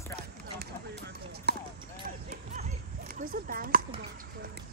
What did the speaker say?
Where's the basketball court?